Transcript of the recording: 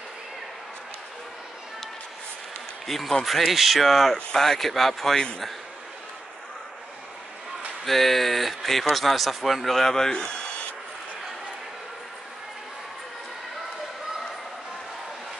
Even though I'm pretty sure back at that point the papers and that stuff weren't really about.